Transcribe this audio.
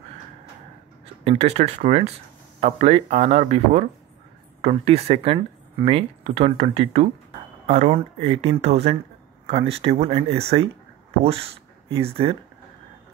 Interested students apply on or before 22nd May 2022. Around 18,000 constable and SI posts is there.